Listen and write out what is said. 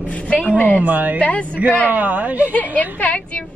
Famous. Oh my best gosh. Friend. Impact your